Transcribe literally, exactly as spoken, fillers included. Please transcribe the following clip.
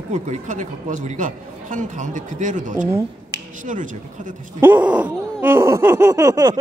갖고 올 거예요. 이 카드를 갖고 와서 우리가 한 가운데 그대로 넣어줘요. 어? 신호를 줘요. 그 카드 다시 또.